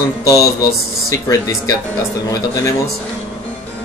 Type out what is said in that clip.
Son todos los Secret Discs que hasta el momento tenemos.